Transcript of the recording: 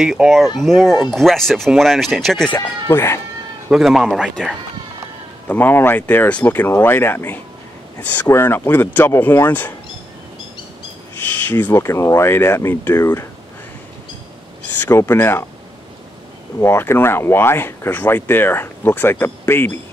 They are more aggressive from what I understand. Check this out. Look at that. Look at the mama right there. The mama right there is looking right at me. It's squaring up. Look at the double horns. She's looking right at me, dude. Scoping it out. Walking around. Why? Because right there looks like the baby.